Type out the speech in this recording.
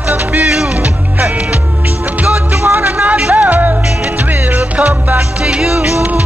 Of view. Good to one another, it will come back to you.